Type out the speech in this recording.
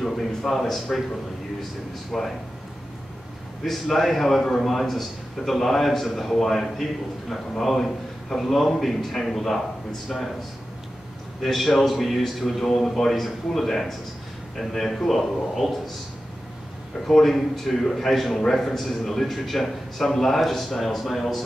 To have been far less frequently used in this way. This lei, however, reminds us that the lives of the Hawaiian people, the Kanaka Maoli, have long been tangled up with snails. Their shells were used to adorn the bodies of hula dancers and their kuahu or altars. According to occasional references in the literature, some larger snails may also